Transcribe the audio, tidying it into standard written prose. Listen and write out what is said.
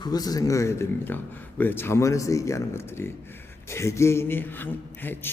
그것을 생각해야 됩니다. 왜? 잠언에서 얘기하는 것들이 개개인이.